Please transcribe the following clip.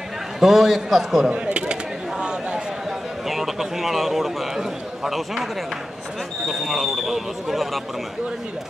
2-1 का स्कोर है। दोनों कसुनाला रोड पर खड़ा उसे में करेगा, कसुनाला रोड पर स्कूल का बराबर में।